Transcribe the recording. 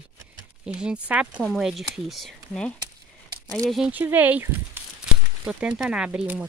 E a gente sabe como é difícil, né? Aí a gente veio. Tô tentando abrir uma.